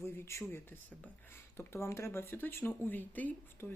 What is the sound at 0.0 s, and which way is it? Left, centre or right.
Speech, left.